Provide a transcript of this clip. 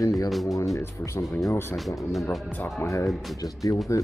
The other one is for something else. I don't remember off the top of my head, so just deal with it.